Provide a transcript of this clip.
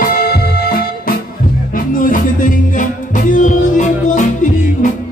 No es que tenga yo odio contigo.